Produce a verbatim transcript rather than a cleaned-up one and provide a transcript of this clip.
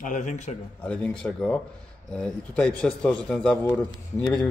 Ale większego. Ale większego. I tutaj przez to, że ten zawór nie będziemy